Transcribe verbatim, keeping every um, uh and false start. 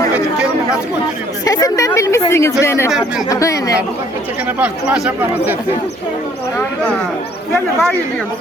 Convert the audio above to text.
Kendimi nasıl götüreyim ben? Sesimden bilmişsiniz beni. Sesinden bildim. Aynen. Çekene baktım Ayşe ablamın sesi. Ben bayılıyorum.